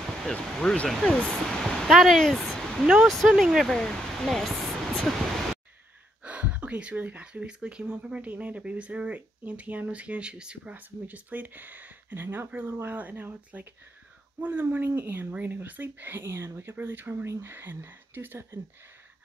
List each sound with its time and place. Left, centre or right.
0.2 s speech: centre
3.6 s a sound: centre
6.2 s speech: centre
16.3 s speech: right